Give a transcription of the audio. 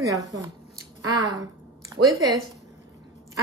We fish.